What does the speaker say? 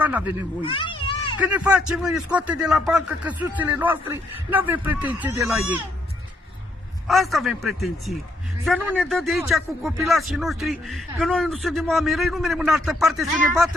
N-avem nevoie. Că ne facem noi, ne scoate de la bancă căsuțele noastre, n-avem pretenții de la ei. Asta avem pretenții. Să nu ne dă de aici cu copilașii noștri, că noi nu suntem oameni răi, nu mergem în altă parte să ne bată.